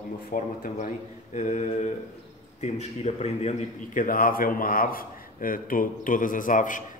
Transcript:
Alguma forma também temos que ir aprendendo e cada ave é uma ave, todas as aves.